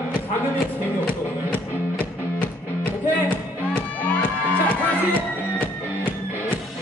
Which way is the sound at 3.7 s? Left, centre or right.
Left.